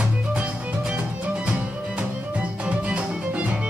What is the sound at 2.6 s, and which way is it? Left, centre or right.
Music, right.